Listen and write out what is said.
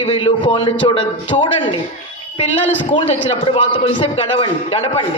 టీవీలు, ఫోన్లు చూడండి. పిల్లలు స్కూల్ వచ్చినప్పుడు వాళ్ళతో కొంచెంసేపు గడపండి.